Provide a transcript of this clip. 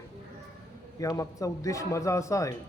यामागचा उद्देश माझा असा आहे.